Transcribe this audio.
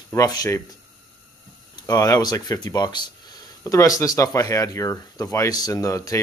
Rough shaped. That was like 50 bucks. But the rest of the stuff I had here, the vise and the tape.